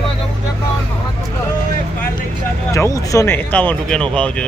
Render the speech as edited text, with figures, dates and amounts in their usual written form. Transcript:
1451 રૂપિયાનો ભાવ છે.